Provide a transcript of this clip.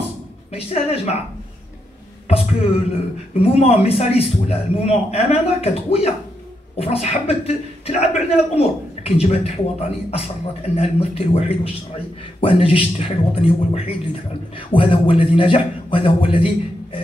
ماشي سهلة يا جماعة، parce que ال mouvement messaliste ولا ال mouvement MNA كانت قوية، وفرنسا حبت تلعب عندنا الأمور، لكن جبهة التحرير الوطني أصرت انها الممثل الوحيد والشرعي، وان جيش التحرير الوطني هو الوحيد اللي يدافع عن، وهذا هو الذي نجح، وهذا هو الذي.